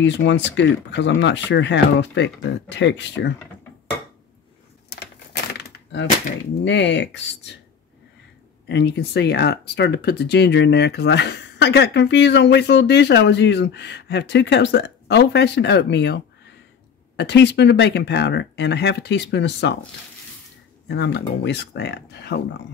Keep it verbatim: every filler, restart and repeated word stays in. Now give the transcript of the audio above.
Use one scoop because I'm not sure how it'll affect the texture. Okay, next, and you can see I started to put the ginger in there because I, I got confused on which little dish I was using. I have two cups of old-fashioned oatmeal, a teaspoon of baking powder, and a half a teaspoon of salt. And I'm not gonna whisk that. Hold on.